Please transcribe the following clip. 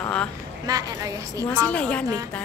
Mä en oikeesti. Mua silleen jännittää.